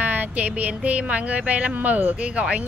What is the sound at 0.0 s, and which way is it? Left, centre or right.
Speech, right.